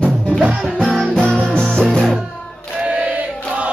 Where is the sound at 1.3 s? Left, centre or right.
Centre.